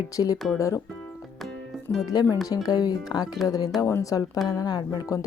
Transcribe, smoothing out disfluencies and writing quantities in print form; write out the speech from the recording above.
Chilli powder. ಮೊದಲೇ ಮೆಣಸಿನ್ಕಾಯಿ ಹಾಕಿರೋದ್ರಿಂದ ಒಂದು ಸ್ವಲ್ಪ ನಾನು ಆ್ಯಡ್ ಮಾಡ್ಕೊತಾ.